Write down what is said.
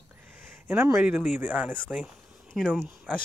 And I'm ready to leave it, honestly. You know, I